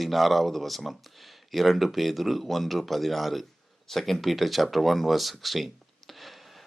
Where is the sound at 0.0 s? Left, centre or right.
Centre.